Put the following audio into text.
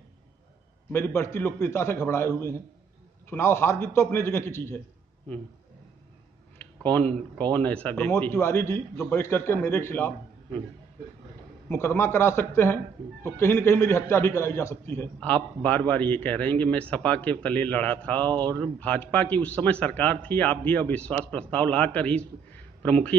मेरी बढ़ती लोकप्रियता से घबराए हुए हैं। चुनाव हार जीत तो अपनी जगह की चीज़ है। कौन कौन ऐसा व्यक्ति? प्रमोद तिवारी जी जो बैठ करके मेरे खिलाफ मुकदमा करा सकते हैं, तो कहीं न कहीं मेरी हत्या भी कराई जा सकती है। आप बार बार ये कह रहे हैं कि मैं सपा के तले लड़ा था और भाजपा की उस समय सरकार थी, आप भी अविश्वास प्रस्ताव ला कर ही प्रमुखी।